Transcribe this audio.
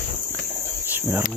Bismillahirrahmanirrahim.